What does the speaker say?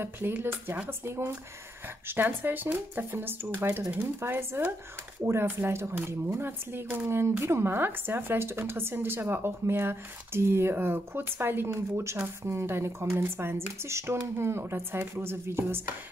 Playlist Jahreslegung Sternzeichen. Da findest du weitere Hinweise oder vielleicht auch in die Monatslegungen, wie du magst. Ja, vielleicht interessieren dich aber auch mehr die kurzweiligen Botschaften, deine kommenden 72 Stunden oder zeitlose Videos.